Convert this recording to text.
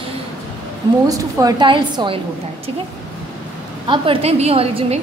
Most fertile soil होता है, ठीक है। अब पढ़ते हैं बी ओरिजिन में।